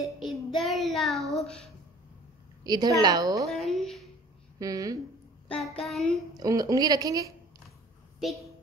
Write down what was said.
इधर लाओ। इधर लाओ। पकन। उंगली रखेंगे। पिक।